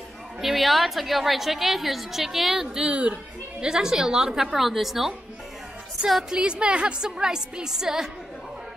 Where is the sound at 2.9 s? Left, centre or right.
Right.